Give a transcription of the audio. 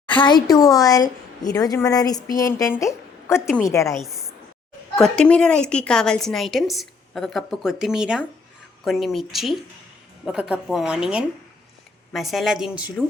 Hi to all. ఈరోజు మన recipe ఏంటంటే కొత్తిమీర రైస్. కొత్తిమీర రైస్కి కావాల్సిన ఐటమ్స్: ఒక కప్పు కొత్తిమీర, కొన్ని మిర్చి, ఒక కప్పు ఆనియన్, మసాలా దినుసులు.